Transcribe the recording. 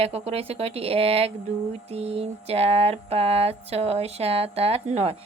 একক রয়েছে কয়টি? 1, 2, 3, 4, 5, 6, 7, 8, 9।